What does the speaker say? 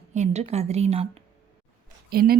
என்று கதறினான். என்ன?